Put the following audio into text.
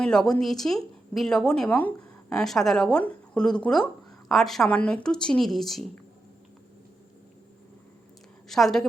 লবণ দিয়েছি, বিট লবণ এবং সাদা লবণ, হলুদ গুঁড়ো আর সামান্য একটু চিনি দিয়েছি। স্বাদটাকে।